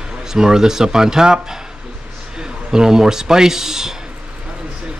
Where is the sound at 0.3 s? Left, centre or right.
Centre.